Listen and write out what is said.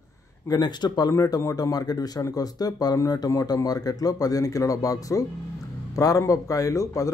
ఇంకా next Palamaner tomato market విషయానికి వస్తే పలమనేరు టమోటా మార్కెట్లో 15 కిలోల బాక్సు ప్రారంభ కాయలు 10.